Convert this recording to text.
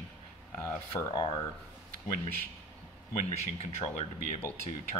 For our Windmachine controller to be able to turn